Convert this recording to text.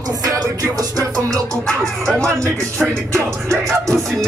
Forever get respect from local crews. All my niggas trained to go. Let that pussy.